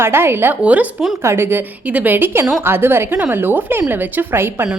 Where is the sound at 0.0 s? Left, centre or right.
Right.